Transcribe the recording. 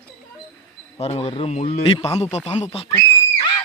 பாருங்க, வெறும் முள்ளு. ஏய், பாம்புப்பா, பாம்புப்பா.